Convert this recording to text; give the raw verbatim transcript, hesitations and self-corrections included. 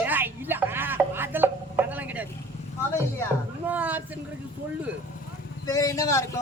ஏய், இல்ல, ஆ, அதெல்லாம் அதெல்லாம் கிடையாது. அவன் இல்லையா? இன்னும் ஆப்ஷன் இருக்கு, சொல்லு. வேற என்னவா இருக்கும்?